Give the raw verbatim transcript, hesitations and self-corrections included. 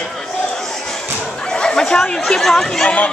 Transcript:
Mikkel, you keep walking in.